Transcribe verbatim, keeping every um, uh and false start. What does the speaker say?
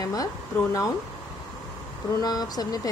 Grammar, pronoun. Pronoun आप सबने।